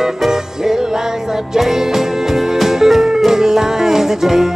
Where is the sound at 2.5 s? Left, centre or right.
Centre.